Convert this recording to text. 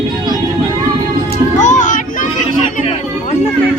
ও অন্য সেকশনে। অন্য।